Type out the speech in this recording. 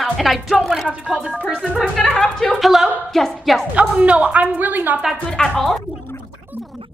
And I don't want to have to call this person, but I'm gonna have to. Hello? Yes, yes. Oh no, I'm really not that good at all.